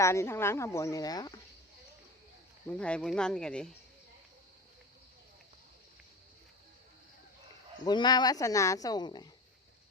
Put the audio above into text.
นี่ทั้งล่างทั้งบนนี่แหล้ว บุญไผบุญมันก็ดี บุญมาวาสนาส่งเลย